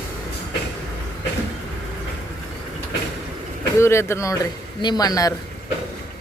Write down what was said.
ಇವ್ರ ಎದ್ರು ನೋಡ್ರಿ ನಿಮ್ಮ ಅಣ್ಣಾರು.